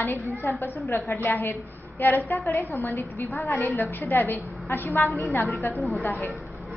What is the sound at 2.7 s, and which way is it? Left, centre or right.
A woman's voice, left.